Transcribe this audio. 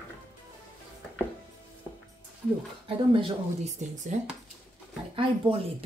Look, I don't measure all these things, eh? I eyeball it.